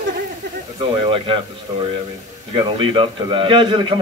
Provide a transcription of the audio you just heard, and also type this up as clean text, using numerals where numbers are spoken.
That's only like half the story. I mean, you got to lead up to that. You guys got to come.